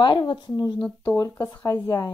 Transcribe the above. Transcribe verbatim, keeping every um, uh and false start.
Договариваться нужно только с хозяином.